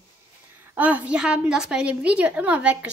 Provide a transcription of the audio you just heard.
Oh, wir haben das bei dem Video immer weggeschnitten.